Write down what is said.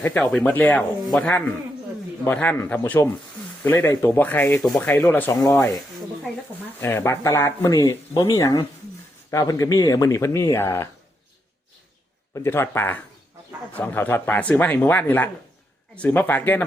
เขาเจ้าไปหมดแล้วบ่ท่าน บ่ท่านท่านผู้ชม ก็เลยได้ตัวบ่ไข่ตัวบ่ไข่โลละ200 ตัวบ่ใครแล้วก็มา เออบัตรตลาดมื้อนี้บ่มีหยัง แต่ว่าเพิ่นก็มีมื้อนี้เพิ่นมี เพิ่นจะทอดปลา สองเถาทอดปลาซื้อมาให้มื้อวานนี่ละ ซื้อมาฝากแย่น้ำ